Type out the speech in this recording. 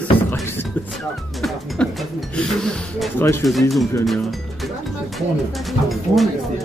Das reicht. Das reicht fürs Visum für ein Jahr. Vorne. Vorne ist der.